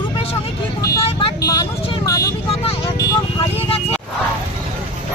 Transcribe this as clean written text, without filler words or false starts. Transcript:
গ্রুপের সঙ্গে কি করতে হয়, বাট মানুষের মানবিকতা একদম হারিয়ে গেছে।